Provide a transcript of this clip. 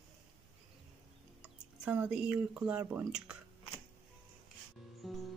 Sana da iyi uykular Boncuk.